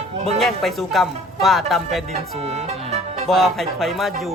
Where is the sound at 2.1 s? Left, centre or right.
Right.